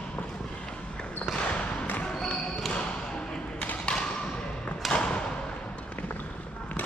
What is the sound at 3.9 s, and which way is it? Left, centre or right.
Thump, left.